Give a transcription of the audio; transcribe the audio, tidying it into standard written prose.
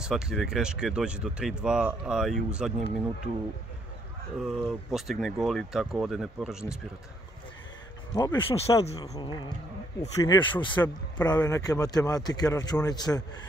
Shvatljive greške, dođe do 3-2, a i u zadnjem minutu postigne gol i tako ode neporažen iz Pirota. Obično sad u finišu se prave neke matematike, računice.